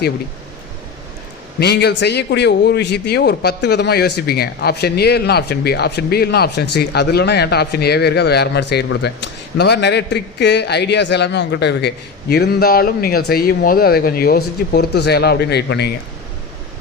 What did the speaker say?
எப்படி? நீங்கள் செய்யக்கூடிய ஒவ்வொரு விஷயத்தையும் ஒரு 10 விதமாக யோசிப்பீங்க. ஆப்ஷன் ஏ இல்லைனா option B, option B இல்லைனா ஆப்ஷன் சி, அது இல்லைனா என்கிட்ட ஆப்ஷன் ஏவே இருக்குது, அதை வேறு மாதிரி செயல்படுத்துவேன். இந்த மாதிரி நிறைய ட்ரிக்கு ஐடியாஸ் எல்லாமே உங்ககிட்ட இருக்குது. இருந்தாலும் நீங்கள் செய்யும் போது அதை கொஞ்சம் யோசித்து பொறுத்து செய்யலாம் அப்படின்னு வெயிட் பண்ணுவீங்க.